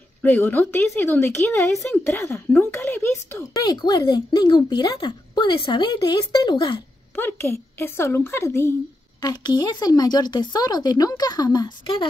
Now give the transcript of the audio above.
Luego nos dice dónde queda esa entrada. Nunca la he visto. Recuerden, ningún pirata puede saber de este lugar, porque es solo un jardín. Aquí es el mayor tesoro de nunca jamás. Cada